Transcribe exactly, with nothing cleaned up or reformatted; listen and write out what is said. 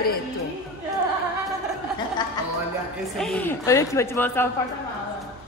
Preto. Olha, esse é bonito. Olha aqui, vou te mostrar o porta-mala.